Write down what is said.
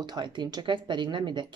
Hajtincseket pedig nem ide.